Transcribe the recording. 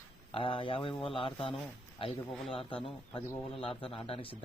50 ఓవర్లు ఆడతాను, 5 ఓవర్లు ఆడతాను, 10 ఓవర్లు ఆడతాను, ఆడడానికి సిద్ధంగా.